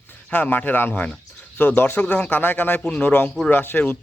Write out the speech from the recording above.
হ্যাঁ, মাঠে রান হয় না। সো দর্শক যখন কানায় কানায় পূর্ণ, রংপুর, রাজশাহীর।